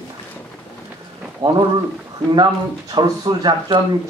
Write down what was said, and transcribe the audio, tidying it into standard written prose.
오늘 흥남 철수작전.